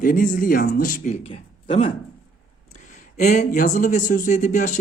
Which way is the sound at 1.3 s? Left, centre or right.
Left.